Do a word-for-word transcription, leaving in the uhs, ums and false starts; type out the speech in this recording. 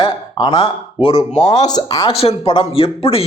ஆனால் ஒரு mass action படம் எப்படி.